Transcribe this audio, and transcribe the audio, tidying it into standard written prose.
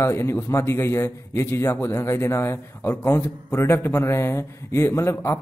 यानी उष्मा दी गई है, ये चीज़ें आपको जानकारी देना है। और कौन से प्रोडक्ट बन रहे हैं, ये मतलब आप।